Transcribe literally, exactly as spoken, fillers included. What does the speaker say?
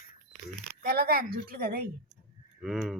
తెల్లదాని జుట్లు కదా ఇవి. ఉమ్.